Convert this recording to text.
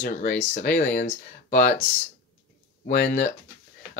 Race of aliens, but when